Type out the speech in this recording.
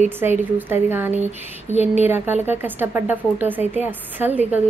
ఇటు సైడ్ చూస్తుంది. కానీ ఎన్ని రకాలుగా కష్టపడ్డ ఫొటోస్ అయితే అస్సలు దిగదు.